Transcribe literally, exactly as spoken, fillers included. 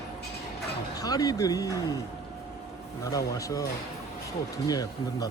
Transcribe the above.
파리들이 날아와서 소 등에 붙는다.